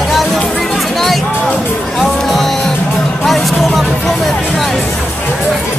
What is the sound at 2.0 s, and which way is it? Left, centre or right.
Music, centre.